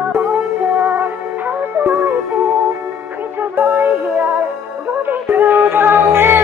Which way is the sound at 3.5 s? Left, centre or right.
Right.